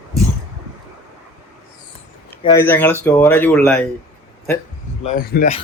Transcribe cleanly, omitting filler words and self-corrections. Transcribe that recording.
Guys, ഞങ്ങളെ storage ഫുള്ളായി.